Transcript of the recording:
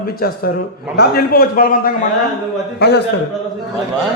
పంపించేస్తారు, లేకపోతే వెళ్ళిపోవచ్చు బలవంతంగా మనం రాసేస్తారు.